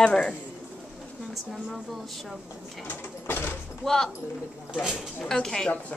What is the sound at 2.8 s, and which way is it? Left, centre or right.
Sewing machine, left.